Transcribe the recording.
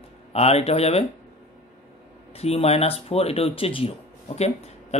আর এটা হয়ে যাবে 3 মাইনাস 4, এটা হচ্ছে 0। ওকে।